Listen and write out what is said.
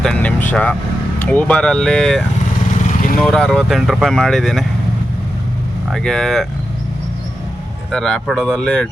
8 ನಿಮಿಷ. ಊಬರಲ್ಲಿ 268 ರೂಪಾಯಿ ಮಾಡಿದ್ದೀನಿ. ಹಾಗೆ ರ್ಯಾಪಿಡೋದಲ್ಲಿ.